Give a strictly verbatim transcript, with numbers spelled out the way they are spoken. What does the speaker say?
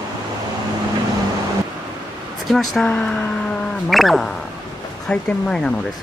着きました。まだ開店前なのです。